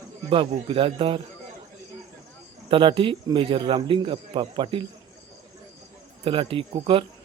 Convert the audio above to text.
बाबू बिराजदार, तलाठी मेजर रामलिंग अप्पा पाटील, तलाठी कुकर.